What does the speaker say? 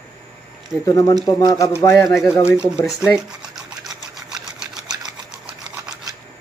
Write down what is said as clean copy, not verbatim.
Ito naman po mga kababayan ay gagawin kong bracelet.